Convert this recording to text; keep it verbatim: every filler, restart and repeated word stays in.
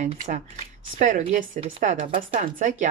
Spero di essere stata abbastanza chiara.